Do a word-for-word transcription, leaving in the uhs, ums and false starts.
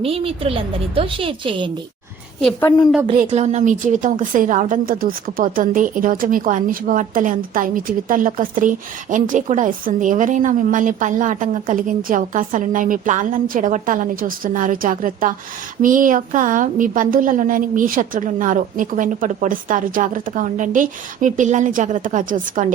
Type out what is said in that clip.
మీ మిత్రులందరితో share చేయండి. ఎప్పటి నుండో బ్రేక్లో ఉన్న మీ జీవితం ఒక స్త్రీ రావడంతో దూసుకుపోతుంది. ఈరోజు మీకు అన్ని శుభవార్తలే అందుతాయి. మీ జీవితంలో ఒక స్త్రీ ఎంట్రీ కూడా ఇస్తుంది. ఎవరైనా మిమ్మల్ని పనుల ఆటంకం కలిగించే అవకాశాలు ఉన్నాయి. మీ ప్లాన్లను చెడగొట్టాలని చూస్తున్నారు, జాగ్రత్త. మీ యొక్క మీ బంధువులలోనే మీ శత్రువులు ఉన్నారు, మీకు వెన్నుపడు పొడుస్తారు, జాగ్రత్తగా ఉండండి. మీ పిల్లల్ని జాగ్రత్తగా చూసుకోండి.